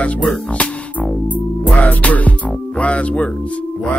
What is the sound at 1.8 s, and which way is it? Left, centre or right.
Music, left.